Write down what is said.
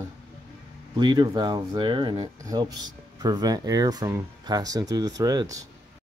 Bleeder valve there, and it helps prevent air from passing through the threads.